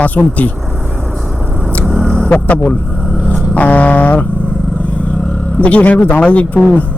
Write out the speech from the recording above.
বাসন্তী বক্তাবল। আর দেখি এখানে একটু দাঁড়াই, একটু।